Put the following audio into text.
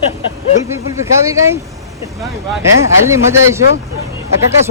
ગુલ્ફી ગુલ્ફી ખાવી કઈ? હે, હાલની મજા આવી છો આ કાકા.